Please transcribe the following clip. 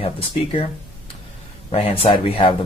Have the speaker. Right hand side we have the